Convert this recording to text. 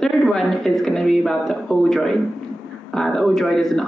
Third one is going to be about the Odroid. The Odroid is an